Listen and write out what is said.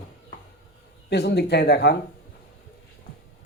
পেছন দিক থেকে দেখান।